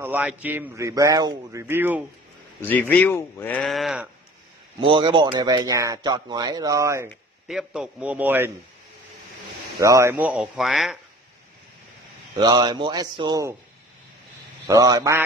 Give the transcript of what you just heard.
Livestream, rebel, review, review. Yeah. Mua cái bộ này về nhà chọt ngoáy rồi tiếp tục mua mô hình, rồi mua ổ khóa, rồi mua SU, rồi ba.